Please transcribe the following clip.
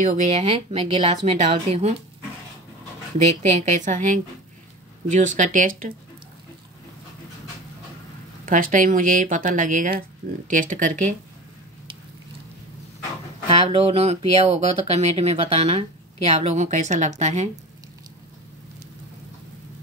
हो गया है, मैं गिलास में डालती हूँ, देखते हैं कैसा है जूस का test. First time मुझे ये पता लगेगा टेस्ट करके। आप लोगों ने पिया होगा तो कमेंट में बताना कि आप लोगों को कैसा लगता है।